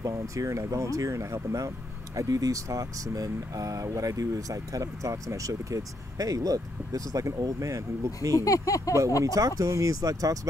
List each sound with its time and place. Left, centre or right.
0.0 s speech: right
8.4 s speech: left
9.2 s speech: right